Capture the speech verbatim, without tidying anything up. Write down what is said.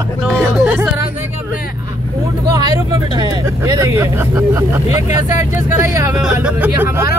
तो इस तरह से कि हमने ऊँट को हाई रूफ में बिठाया है। ये देखिए ये कैसे एडजस्ट करा ये हमें मालूम है, ये हमारा।